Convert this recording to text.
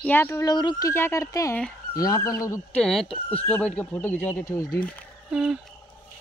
यहाँ पे लोग रुक के क्या करते हैं? यहाँ पे हम लोग रुकते हैं तो उस पर बैठ के फोटो खिंचाते थे उस दिन।